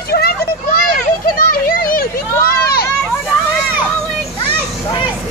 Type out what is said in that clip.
You have to be quiet. We cannot hear you. Be quiet.